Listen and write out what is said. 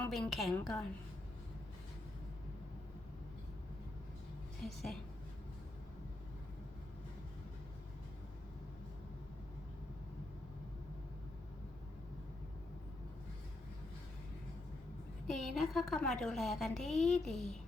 บินแข็งก่อน ดูสิ ดีนะเขาก็มาดูแลกันดีดี